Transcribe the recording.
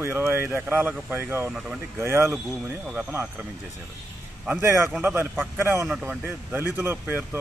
25 ఎకరాలకు పైగా ఉన్నటువంటి గయాలు భూమిని ఒక అతను ఆక్రమించేశాడు. అంతేకాకుండా దాని పక్కనే ఉన్నటువంటి దళితుల పేరుతో